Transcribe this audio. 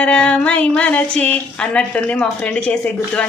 My మరచి అన్నట్టుంది మా ఫ్రెండ్ చేసే గుత్తి.